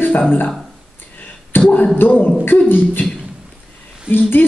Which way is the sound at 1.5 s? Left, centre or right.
Left.